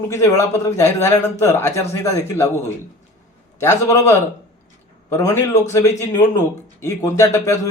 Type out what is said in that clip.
निवडणुकीचे वेळापत्रक जाहीर झाल्यानंतर आचारसंहिता देखील लागू होईल. त्याचबरोबर परभणी लोकसभेची निवडणूक ही कोणत्या टप्प्यात होईल?